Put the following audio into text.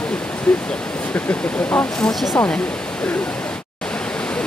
あ、気持ちそうね。